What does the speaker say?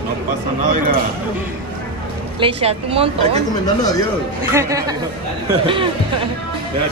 No pasa nada, oiga. Le echaste un montón. Hay que encomendarnos a Dios.